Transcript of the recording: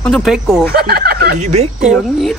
Untuk beko. Gigi beko. Iya.